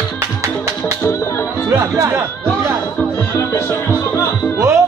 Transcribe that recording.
מצוין, מצוין.